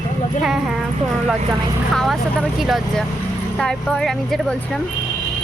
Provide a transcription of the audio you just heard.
হ্যাঁ হ্যাঁ, কোনো লজ্জা নাই, খাওয়ার সাথে আবার কি লজ্জা। তারপর আমি যেটা বলছিলাম।